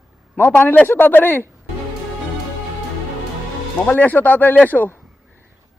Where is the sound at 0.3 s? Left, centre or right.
Left.